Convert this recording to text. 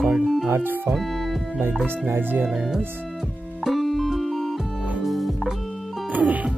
Called Arch Fall by these Nazia liners.